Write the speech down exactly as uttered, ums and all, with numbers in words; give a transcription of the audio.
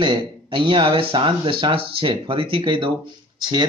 એટલે અહીંયા હવે સાત દશાંશ છે. ફરીથી કહી દઉં, છેદ.